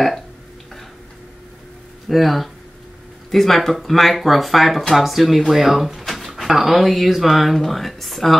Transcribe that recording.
Yeah. These microfiber cloths do me well. I only use mine once. I